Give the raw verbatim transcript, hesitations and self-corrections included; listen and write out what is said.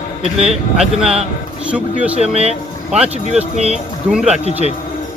એટલે આજના શુભ દિવસે અમે પાંચ દિવસની ધૂન રાખી છે.